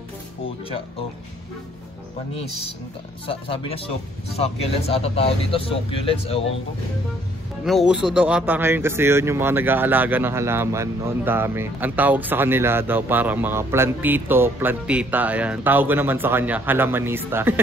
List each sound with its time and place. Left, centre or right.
3.3 s speech: centre
7.6 s a man's voice: centre